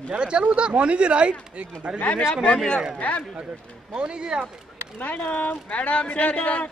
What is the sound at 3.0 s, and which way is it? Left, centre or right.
Speech, left.